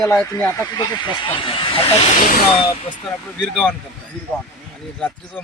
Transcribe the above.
आहे तुम्ही आता कुठे प्रस्थान? आता प्रस्थान आपलं वीरगव्हाण करताय. वीरगाव. आणि रात्रीचं.